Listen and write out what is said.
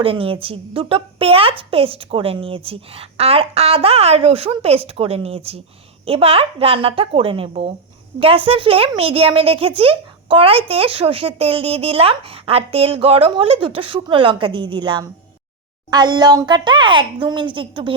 করে নিয়েছি, দুটো পেঁয়াজ পেস্ট করে নিয়েছি, আর আদা আর রসুন পেস্ট করে নিয়েছি। এবার রান্নাটা করে নেব। গ্যাসের ফ্লেম মিডিয়ামে রেখেছি। কড়াইতে সর্ষের তেল দিয়ে দিলাম, আর তেল গরম হলে দুটো শুকনো লঙ্কা দিয়ে দিলাম। আর লঙ্কাটা 1-2 মিনিট একটু।